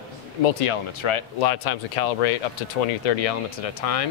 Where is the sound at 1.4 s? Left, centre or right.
Left.